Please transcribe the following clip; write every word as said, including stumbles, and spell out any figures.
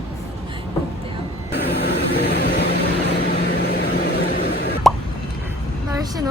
어때요? 날씨.